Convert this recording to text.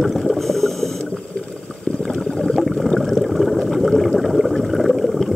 (no speech)